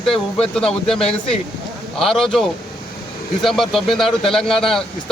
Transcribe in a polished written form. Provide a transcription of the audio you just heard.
ఉవ్వెత్తున ఉద్యమం ఎగిసి ఆ రోజు డిసెంబర్ 9 నాడు తెలంగాణ.